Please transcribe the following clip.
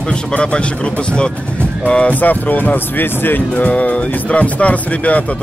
Бывший барабанщик группы Слот. Завтра у нас весь день из Drum Stars ребята.